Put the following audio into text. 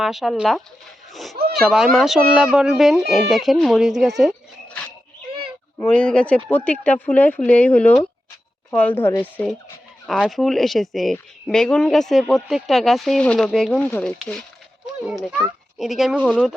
মাশাল্লাহ, সবাই মাশাল্লাহ বলবেন। এই দেখেন মরিচ গাছে প্রত্যেকটা ফুলে ফুলেই হলো ফল ধরেছে আর ফুল এসেছে। বেগুন গাছে প্রত্যেকটা গাছেই হলো বেগুন ধরেছে। দেখেন এদিকে আমি হলুদ।